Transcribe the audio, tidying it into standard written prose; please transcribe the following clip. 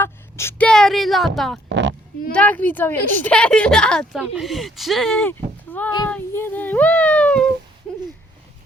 4 lata. Tak, widzowie, 4 lata. 3, 2, 1. Woo!